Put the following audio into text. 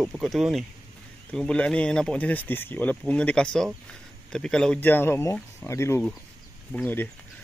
Pokok terung ni. Terung bulat ni nampak macam sensitif sikit. Walaupun bunga dia kasar, tapi kalau hujan semua, dia luruh bunga dia.